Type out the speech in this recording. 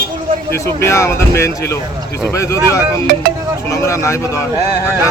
ইউসুফ মিয়া আমাদের মেইন ছিল। ইউসুফ ভাই যদিও এখন সোনামুড়া নাই বোধ হয়। একটা।